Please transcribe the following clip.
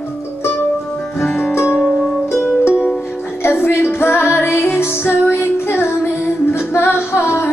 Everybody saw you coming, but my heart.